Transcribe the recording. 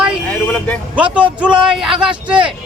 গত জুলাই আগস্টে।